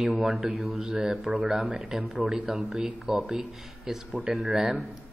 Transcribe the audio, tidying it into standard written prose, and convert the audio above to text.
You want to use a program, a temporary copy is put in RAM.